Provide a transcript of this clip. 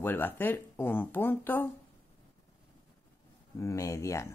Vuelvo a hacer un punto mediano.